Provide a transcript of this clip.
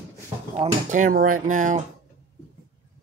On the camera right now.